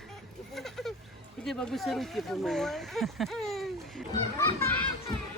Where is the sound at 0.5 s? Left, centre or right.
Centre.